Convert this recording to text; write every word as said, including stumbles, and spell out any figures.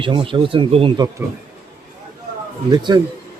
সমস্যা বুঝছেন, গোপন তথ্য দেখছেন।